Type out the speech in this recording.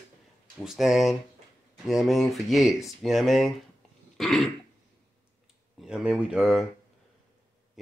Will stand, you know what I mean, for years. You know what I mean? You know what I mean? We,